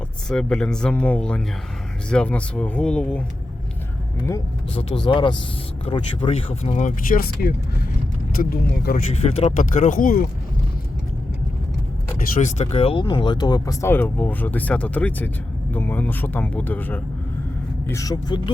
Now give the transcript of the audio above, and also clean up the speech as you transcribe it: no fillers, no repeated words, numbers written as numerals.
Це, блін, замовлення взяв на свою голову. Ну, зато зараз, коротше, приїхав на Новопечерський. Ти думаю, коротше, фільтра підкоригую. І щось таке, ну, лайтове поставлю, бо вже 10:30. Думаю, ну що там буде вже. І щоб ви